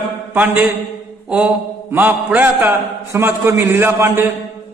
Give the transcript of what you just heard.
পাণ্ডে ও মা প্রয়াতা সমাজকর্মী লীলা পাণ্ডে।